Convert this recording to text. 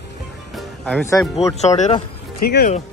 हामी चाहिँ बोट चढेर ठिकै हो।